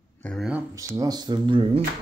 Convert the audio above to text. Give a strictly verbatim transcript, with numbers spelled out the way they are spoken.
There we are. So that's the room.